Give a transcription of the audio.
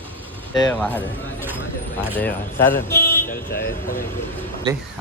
એ મહાદેવ મહાદેવ, સારું.